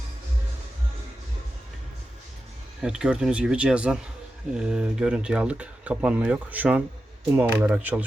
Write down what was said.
Evet, gördüğünüz gibi cihazdan görüntüyü aldık. Kapanma yok. Şu an UMA olarak çalışıyor.